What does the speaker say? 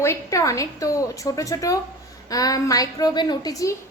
ওয়েটটা অনেক, তো ছোট ছোট micro oven OTG.